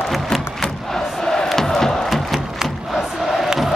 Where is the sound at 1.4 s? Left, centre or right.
Centre.